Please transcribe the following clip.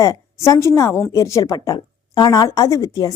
சஞ்சனாவும் எரிச்சல் பட்டாள். ஆனால் அது வித்தியாசம்.